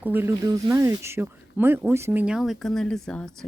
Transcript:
Коли люди узнають, що ми ось міняли каналізацію.